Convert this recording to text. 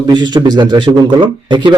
বিশিষ্ট বীজগাণিতিক রাশি গুণ করলাম। একইভাবে।